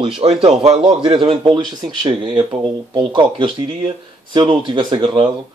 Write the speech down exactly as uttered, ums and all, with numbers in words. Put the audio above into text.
Lixo. Ou então vai logo diretamente para o lixo assim que chega. É para o, para o local que este iria se eu não o tivesse agarrado.